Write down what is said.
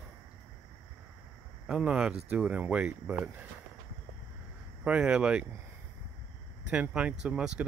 I don't know how to do it in weight, but probably had like 10 pints of muscadine.